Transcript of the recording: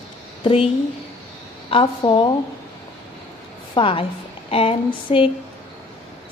3, 4, 5 and 6.